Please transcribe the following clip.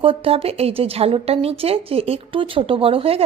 করতে হবে, এই যে ঝালরটা নিচে যে একটু ছোট বড় হয়ে গেছে।